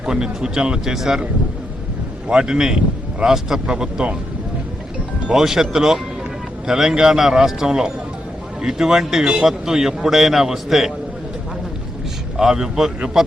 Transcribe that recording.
కొన్ని సూచనలు చేశారు. వాటిని రాష్ట్ర ప్రభుత్వం భవిష్యత్తులో తెలంగాణ రాష్ట్రంలో ఇటువంటి విపత్తు ఎప్పుడైనా వస్తే ఆ విపత్తు.